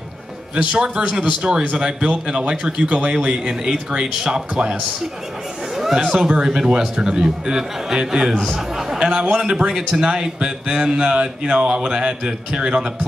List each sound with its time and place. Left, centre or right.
0.6 s speech: right
6.1 s a man's voice: centre
9.0 s speech: right